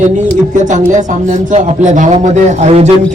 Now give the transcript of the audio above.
यांनी इतक्या चांगल्या सामन्यांचं आपल्या गावामध्ये आयोजन.